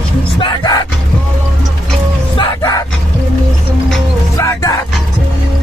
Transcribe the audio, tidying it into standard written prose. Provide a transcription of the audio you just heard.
Smack that! Smack that! Smack that!